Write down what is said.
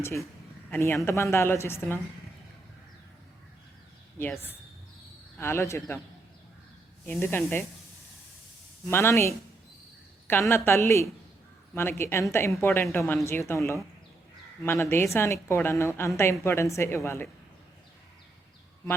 అని ఎంతమంది ఆలోచిస్తున్నాం? ఎస్, ఆలోచిద్దాం. ఎందుకంటే మనని కన్న తల్లి మనకి ఎంత ఇంపార్టెంటో మన జీవితంలో, మన దేశానికి కూడాను అంత ఇంపార్టెన్సే ఇవ్వాలి.